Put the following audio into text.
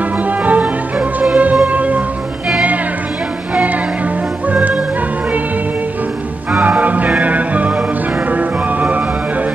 Nary a care in the world have we. How can love survive?